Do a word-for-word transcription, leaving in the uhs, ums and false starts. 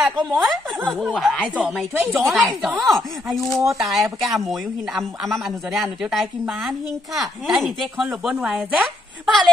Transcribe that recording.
আকৌ মই। অ আই, জ মাৰি থৈ আহিছে। আয়ো, তাই ময়ো আমাৰ মানুহজনে আনোতেও তাই কিমান হিংসা, তাই নিজে এখন ল'ব নোৱাৰে যে ভালে।